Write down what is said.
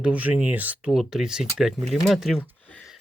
Довжині 135 мм.